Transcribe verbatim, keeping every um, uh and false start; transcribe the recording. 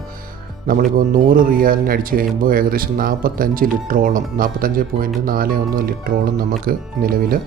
നമ്മളിപ്പോൾ നൂറ് റിയാലിന് അടിച്ച് കഴിയുമ്പോൾ ഏകദേശം നാൽപ്പത്തഞ്ച് ലിറ്ററോളം, നാൽപ്പത്തഞ്ച് പോയിൻറ്റ് നാല് ഒന്ന് ലിറ്ററോളം നമുക്ക് നിലവിൽ.